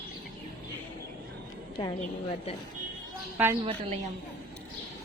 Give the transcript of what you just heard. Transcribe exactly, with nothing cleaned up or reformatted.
પાણીની બોટલ, પાણીની બોટલ અહીંયા.